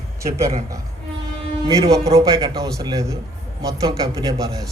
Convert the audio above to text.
చెప్పారంట, మీరు ఒక్క రూపాయి కట్టవసరం లేదు, మొత్తం కంపెనీ భరాయిస్తుంది.